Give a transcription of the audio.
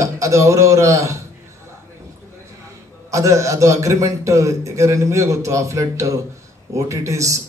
ಅದು ಅವರವರ ಅದು ಅಗ್ರಿಮೆಂಟ್. ಯಾಕಂದರೆ ನಿಮಗೆ ಗೊತ್ತು, ಆ ಫ್ಲೆಟ್ OTTs.